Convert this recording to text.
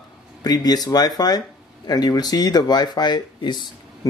previous Wi-Fi, and you will see the Wi-Fi is